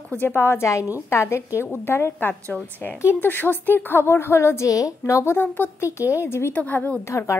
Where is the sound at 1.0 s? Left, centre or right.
Left.